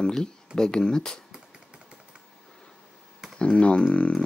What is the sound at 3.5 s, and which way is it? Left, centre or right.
Speech, centre.